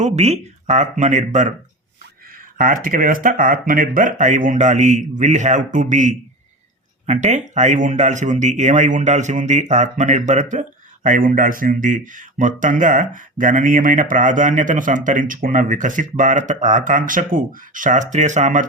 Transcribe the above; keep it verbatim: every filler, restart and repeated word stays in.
To be Atmanirbhar. ఆర్థిక వ్యవస్థ ఆత్మనిర్భర్ అయి ఉండాలి. Will have to be అంటే అయి ఉండాల్సి ఉంది. ఏమై ఉండాల్సి ఉంది? ఆత్మనిర్భరత అయి ఉండాల్సి ఉంది. మొత్తంగా గణనీయమైన ప్రాధాన్యతను సంతరించుకున్న వికసిత్ భారత్ ఆకాంక్షకు శాస్త్రీయ సామర్థ్యం.